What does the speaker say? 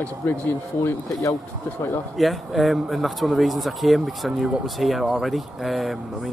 Like Briggsy and Foley can pick you out just like that. Yeah, and that's one of the reasons I came, because I knew what was here already. I mean,